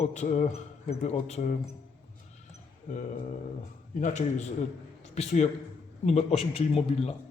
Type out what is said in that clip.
Jakby inaczej wpisuję numer 8, czyli mobilna.